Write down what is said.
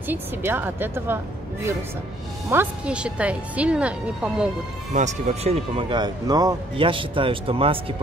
Себя от этого вируса. Маски, я считаю, сильно не помогут. Маски вообще не помогают, но я считаю, что маски